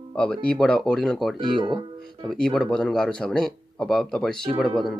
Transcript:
अब ईबाट original curd ई हो, अब ईबाट बजाउनु गाह्रो छ भने अब तपाईँ सीबाट बजाउनु।